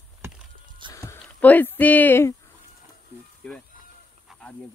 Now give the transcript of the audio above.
Pues sí. Sí, ¿qué ve? Ah, bien.